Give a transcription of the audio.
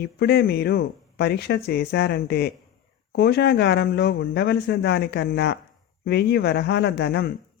ఇప్పుడే మీరు పరీక్ష చేశారంటే కోశాగారంలో ఉండవలసిన దానికన్నా 1000 వరహాల ధనం.